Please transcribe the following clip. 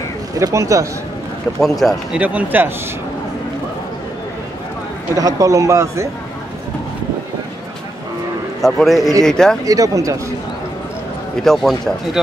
এটা 50। এটা 50। এটা 50। এটা হাত পা লম্বা আছে। তারপরে এই যে এটা? এটাও 50। এটাও 50।